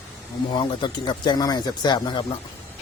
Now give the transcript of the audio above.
หอมๆก็ต้องกินกับแกงหน่อไม้แซ่บๆนะครับเนาะ